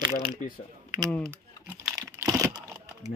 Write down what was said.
ರೂಪಾಯಿ ಒಂದು ಪೀಸ್.